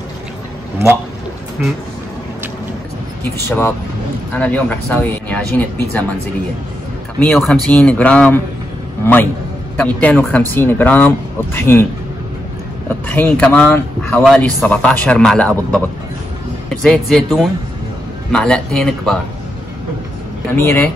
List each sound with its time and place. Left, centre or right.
1.6 s speech: centre
3.4 s speech: centre
7.2 s speech: centre
13.1 s speech: centre
20.5 s speech: centre